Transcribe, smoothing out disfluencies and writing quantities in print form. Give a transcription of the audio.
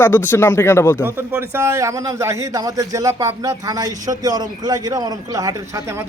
তাদের উদ্দেশ্যে নাম ঠিকানাটা বলতেন। নতুন পরিচয়, আমার নাম জাহিদ, আমাদের জেলা পাবনা, থানা ঈশ্বরদী, অরমখোলা গ্রাম, অরমখোলা হাটের সাথে আমাদের।